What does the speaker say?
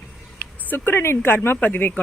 சுக்கிரனின் கர்ம பதிவை.